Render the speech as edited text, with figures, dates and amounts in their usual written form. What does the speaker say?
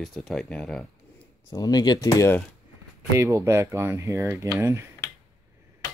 To tighten that up. So let me get the cable back on here again.